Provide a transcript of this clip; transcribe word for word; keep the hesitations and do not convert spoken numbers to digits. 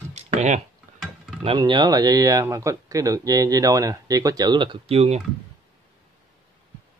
Đây ha. Nãy mình nhớ là dây mà có cái đường dây, dây đôi nè, dây có chữ là cực dương nha.